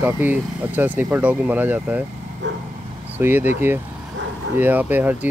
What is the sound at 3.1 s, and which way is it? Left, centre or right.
Speech, centre.